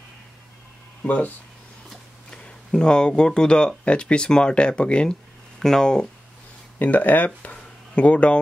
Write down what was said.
Bus. Now go to the HP Smart app again. Now in the app, go down.